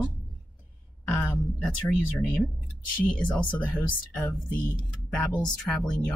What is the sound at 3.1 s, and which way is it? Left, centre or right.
Speech, centre.